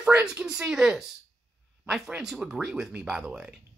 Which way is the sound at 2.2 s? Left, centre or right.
Centre.